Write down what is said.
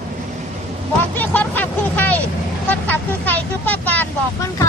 บอกที่คนขับคือใคร คนขับคือใครคือป้าปานบอก คนขั